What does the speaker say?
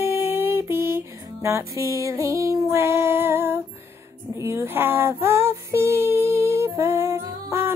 Baby, not feeling well. You have a fever.